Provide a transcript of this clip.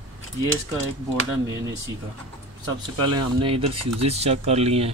ये इसका एक बोर्ड है मेन एसी का। सबसे पहले हमने इधर फ्यूजेस चेक कर लिए हैं।